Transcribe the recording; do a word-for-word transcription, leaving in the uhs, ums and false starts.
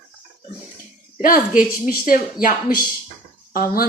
Biraz geçmişte yapmış. Aman.